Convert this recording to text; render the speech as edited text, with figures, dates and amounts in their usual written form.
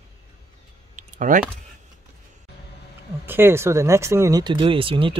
Alright. Okay, so the next thing you need to do is you need to